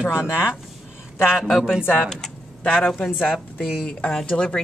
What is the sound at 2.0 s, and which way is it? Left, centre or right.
Speech, centre.